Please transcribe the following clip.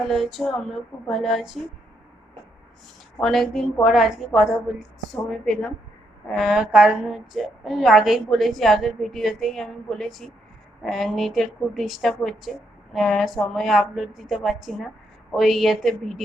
ভালো আছো, আমরাও খুব ভালো আছি। অনেকদিন পর আজকে কথা বলতে সময় পেলাম। কারণ হচ্ছে আগেই বলেছি, আগের ভিডিওতেই আমি বলেছি নেটের খুব ডিস্টার্ব হচ্ছে, সময় আপলোড দিতে পারছি না, ওই ইয়েতে ভিডিও।